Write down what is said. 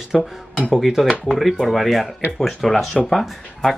Un poquito de curry por variar. He puesto la sopa a